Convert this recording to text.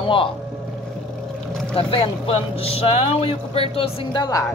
Ó. Tá vendo? Pano de chão e o cobertorzinho da laje.